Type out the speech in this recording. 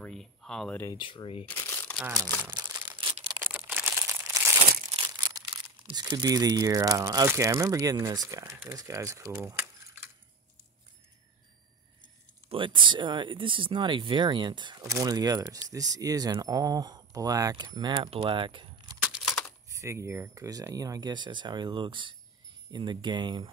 Holiday tree. I don't know. This could be the year. I don't know. Okay, I remember getting this guy. This guy's cool. But this is not a variant of one of the others. This is an all black, matte black figure, because, you know, I guess that's how he looks in the game.